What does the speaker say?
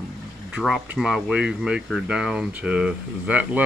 Dropped my Wavemaker down to that level.